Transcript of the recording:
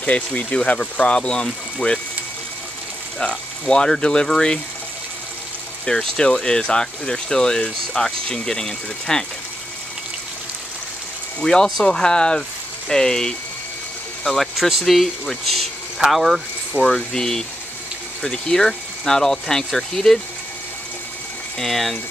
In case we do have a problem with water delivery, there still is oxygen getting into the tank. We also have a electricity, which power for the heater. Not all tanks are heated, and